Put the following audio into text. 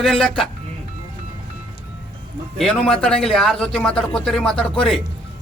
ಲೆಕ್ಕ ಏನು ಮಾತಾಡಂಗಿಲ್ಲ. ಯಾರ ಜೊತೆ ಮಾತಾಡ್ಕೋತೀರಿ ಮಾತಾಡ್ಕೋರಿ.